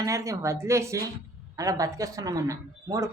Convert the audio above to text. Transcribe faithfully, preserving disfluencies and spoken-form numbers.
అనేది వదిలేసి అలా బతికేస్తున్నామన్న. మూడు.